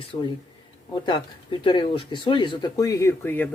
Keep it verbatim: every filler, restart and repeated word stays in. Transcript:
Солі. Отак, півтори ложки солі з отакою гіркою я.